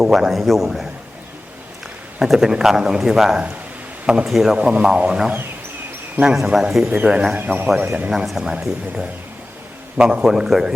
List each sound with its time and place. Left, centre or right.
0.0 s a man's voice: centre
2.2 s a man's voice: centre
4.5 s speech: centre
7.3 s speech: right
8.1 s speech: centre
10.0 s speech: centre
10.2 s speech: centre